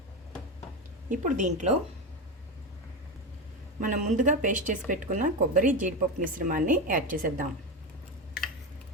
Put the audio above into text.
ఇప్పుడు దీంట్లో మనం ముందుగా పేస్ట్ చేసి పెట్టుకున్న కొబ్బరి జీడిపప్పు మిశ్రమాన్ని యాడ్ చేసేద్దాం.